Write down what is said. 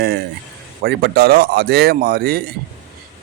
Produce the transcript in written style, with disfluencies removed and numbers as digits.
வழிபட்டாரோ அதே மாதிரி.